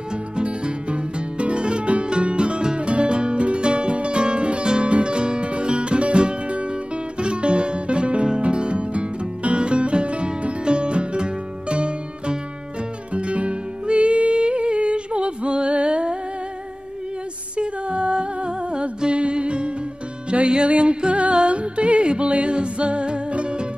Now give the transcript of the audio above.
Lisboa velha cidade, cheia de encanto e beleza.